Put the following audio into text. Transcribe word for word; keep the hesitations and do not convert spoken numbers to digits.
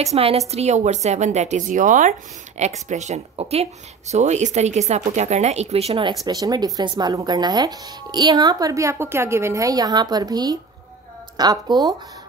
X minus three over seven, that is your expression. Okay, so इस तरीके से आपको क्या करना है, इक्वेशन और एक्सप्रेशन में डिफरेंस मालूम करना है। यहाँ पर भी आपको क्या गिवन है, यहाँ पर भी आपको।